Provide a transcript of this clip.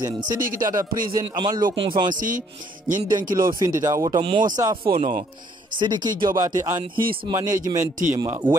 Sidiki taata prison, a maŋ lookuŋ faŋo sii, ɲiŋ denkiloo fintita, woto moo si a fo noo Sidiki Jobarteh and his management team were